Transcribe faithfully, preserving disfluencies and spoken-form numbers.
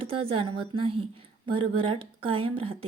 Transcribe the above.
जाणवत नाही. भरभराट कायम राहते.